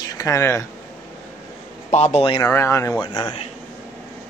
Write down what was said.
Kind of bobbling around and whatnot.